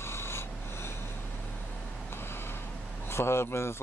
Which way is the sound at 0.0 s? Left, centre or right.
Left.